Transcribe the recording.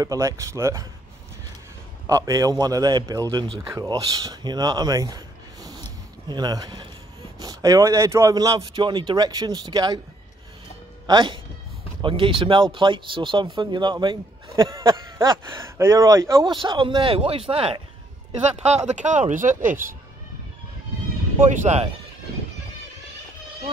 Triple X, look. Up here on one of their buildings, of course. You know what I mean? You know. Are you all right there driving, love? Do you want any directions to get out? Hey? I can get you some L plates or something, you know what I mean? Are you all right? Oh, what's that on there? What is that? Is that part of the car, is it, this? What is that?